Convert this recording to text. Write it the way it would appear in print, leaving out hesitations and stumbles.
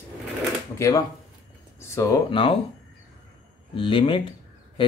ஓகேவா? So now limit.